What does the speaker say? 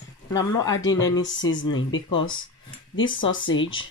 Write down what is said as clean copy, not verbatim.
And I'm not adding any seasoning because this sausage